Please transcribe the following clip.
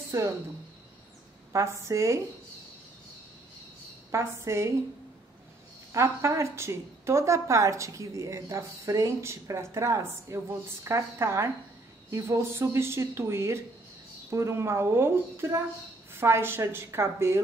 Passei, passei. Toda a parte que é da frente para trás, eu vou descartar e vou substituir por uma outra faixa de cabelo.